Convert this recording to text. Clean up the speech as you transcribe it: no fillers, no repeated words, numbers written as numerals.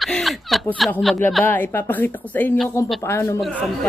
Tapos na ako maglaba. Ipapakita ko sa inyo kung paano magsampay.